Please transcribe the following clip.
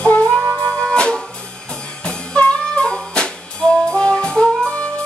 (no speech)